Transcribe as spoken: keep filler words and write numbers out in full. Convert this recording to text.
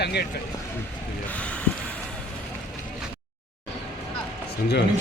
Sanju.